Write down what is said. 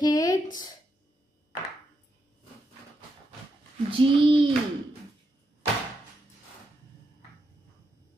H, G.